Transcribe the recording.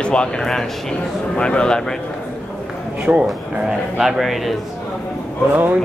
Just walking around Sheetz. Want to go to the library? Sure. All right, library it is. No.